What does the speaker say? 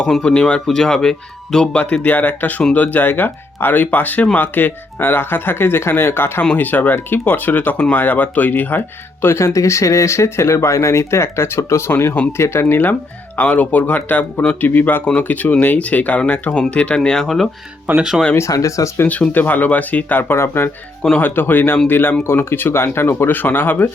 কখন পূর্ণিমার পুজো হবে, ধূপবাতি দেওয়ার একটা সুন্দর জায়গা। আর ওই পাশে মাকে রাখা থাকে, যেখানে কাঠামো হিসাবে আর কি, বছরে তখন মায়ের আবার তৈরি হয়। তো এখান থেকে সেরে এসে ছেলের বায়না নিতে একটা ছোট্ট সনির হোম থিয়েটার নিলাম। আমার ওপর ঘরটা কোনো টিভি বা কোনো কিছু নেই, সেই কারণে একটা হোম থিয়েটার নেওয়া হলো। অনেক সময় আমি সানডে সাসপেন্স শুনতে ভালোবাসি, তারপর আপনার কোনো হয়তো হরিনাম দিলাম, কোনো কিছু গান টান ওপরে শোনা হবে।